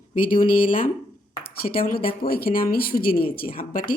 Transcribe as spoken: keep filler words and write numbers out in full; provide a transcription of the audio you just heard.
Video নিয়ে এলাম। সেটা হলো, দেখো এখানে আমি সুজি নিয়েছি হাফ বাটি।